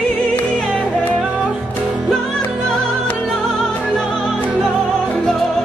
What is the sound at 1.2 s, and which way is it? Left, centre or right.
Music, centre.